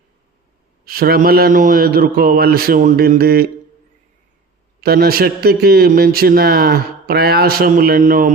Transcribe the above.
శ్రమలను ఎదుర్కోవలసి ఉండింది. తన శక్తికి మించిన ప్రయాసములెన్నో.